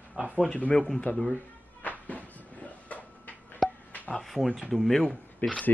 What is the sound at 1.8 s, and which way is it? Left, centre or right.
Music, left.